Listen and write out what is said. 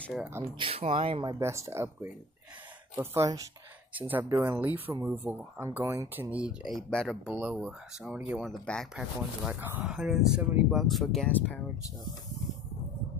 I'm trying my best to upgrade it. But first, since I'm doing leaf removal, I'm going to need a better blower. So I'm going to get one of the backpack ones, like 170 bucks for gas powered. So.